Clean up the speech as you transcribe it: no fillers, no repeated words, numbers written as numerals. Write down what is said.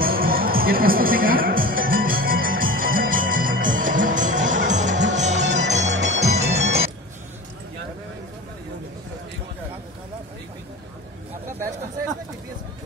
ये प्रस्तुतिकरण। आपका बैच कौन सा है इसमें?